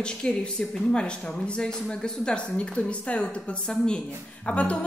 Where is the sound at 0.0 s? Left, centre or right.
Centre.